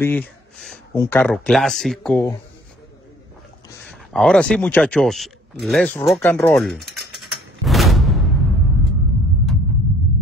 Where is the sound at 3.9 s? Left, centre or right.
Centre.